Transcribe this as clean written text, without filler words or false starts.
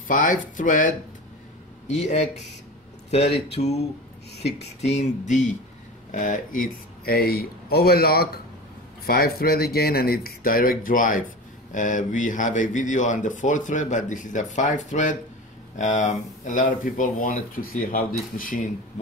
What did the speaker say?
5 thread EX3216D. It's a overlock, 5 thread again, and it's direct drive. We have a video on the 4 thread, but this is a 5 thread. A lot of people wanted to see how this machine